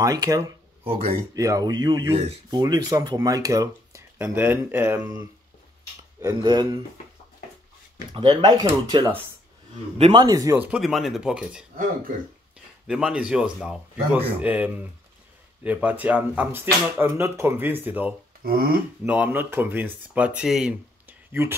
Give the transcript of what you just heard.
Michael. Okay. Yeah, you will leave some for Michael, and then Michael will tell us. The money is yours. Put the money in the pocket. Okay. The money is yours now because yeah, but I'm still not, I'm not convinced though. No, I'm not convinced. But you.